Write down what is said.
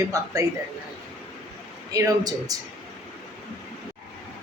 পাত্তাই দেয় না আর কি। এরম চলছে।